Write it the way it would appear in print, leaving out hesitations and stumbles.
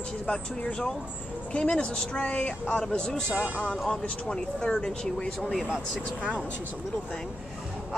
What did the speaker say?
She's about 2 years old. Came in as a stray out of Azusa on August 23rd, and she weighs only about 6 pounds. She's a little thing.